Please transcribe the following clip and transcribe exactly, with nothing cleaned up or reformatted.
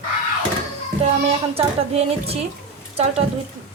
তো আমি এখন চালটা ধুয়ে নিচ্ছি। চালটা ধুই।